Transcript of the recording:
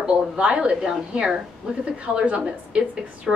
Violet down here. Look at the colors on this. It's extraordinary.